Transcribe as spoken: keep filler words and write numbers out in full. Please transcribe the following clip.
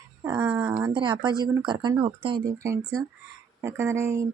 ಅಂದರೆ ಅಪ್ಪಾಜಿಗೂ ಕರ್ಕೊಂಡು ಹೋಗ್ತಾ ಇದ್ದೀವಿ ಫ್ರೆಂಡ್ಸ್. ಯಾಕಂದರೆ.